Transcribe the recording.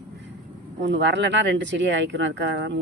ஒன்று வரலைன்னா 2 செடியை ஆயிக்கிறோம். அதுக்காக.